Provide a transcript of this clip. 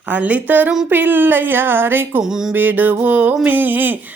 அள்ளித்தரும் பிள்ளையாரை கும்பிடுவோமே.